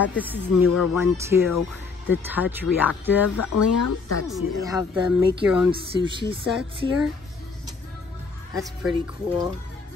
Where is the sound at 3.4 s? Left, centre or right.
Left.